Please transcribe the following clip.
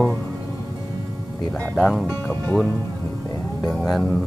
di ladang, di kebun gitu ya, dengan